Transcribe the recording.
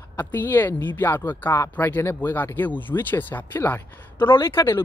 အသင်းရဲ့နည်းပြအတွက်က Brighton နဲ့ပွဲကတကယ်ကိုရွေးချယ်စရာဖြစ်လာတယ်။တော်တော်လေးခက်တယ်လို့